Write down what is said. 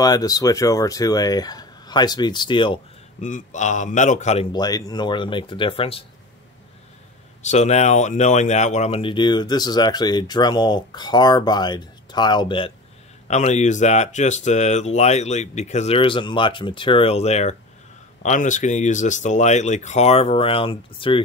I had to switch over to a high-speed steel metal cutting blade in order to make the difference. So now, knowing that, what I'm going to do, this is actually a Dremel carbide tile bit. I'm going to use that just to lightly, because there isn't much material there, I'm just going to use this to lightly carve around through.